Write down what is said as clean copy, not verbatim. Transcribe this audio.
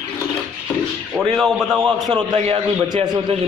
और ये तो आपको पता होगा अक्सर होता है कि यार कोई बच्चे ऐसे होते हैं।